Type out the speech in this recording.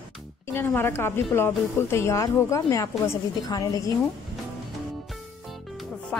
हमारा काबुली पुलाव बिल्कुल तैयार होगा। मैं आपको बस अभी दिखाने लगी हूँ।